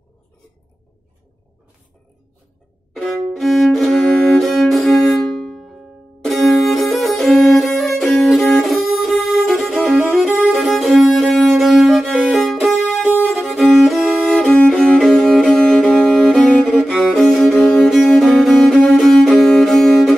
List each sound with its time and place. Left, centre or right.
3.0 s violin: centre
6.2 s music: centre
13.1 s violin: centre
13.5 s violin: centre
14.4 s violin: centre
14.7 s music: centre
15.8 s music: centre
16.1 s music: centre
17.1 s violin: centre
17.7 s music: centre